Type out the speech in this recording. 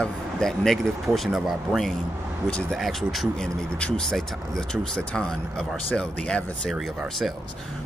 That negative portion of our brain, which is the actual true enemy, the true Satan of ourselves, the adversary of ourselves.